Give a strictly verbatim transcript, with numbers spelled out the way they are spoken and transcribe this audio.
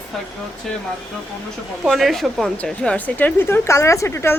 থাকবে হচ্ছে মাত্র পনেরোশো। পনেরোশো পঞ্চাশ। এটার ভিতর কালার আছে টোটাল।